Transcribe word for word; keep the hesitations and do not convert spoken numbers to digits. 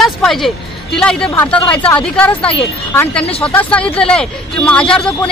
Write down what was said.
पाहिजे, तिला इथे भारतात राहायचा अधिकारच नाहीये. आणि त्यांनी स्वतःच सांगितलेलं आहे की माझ्यावर जर कोणी.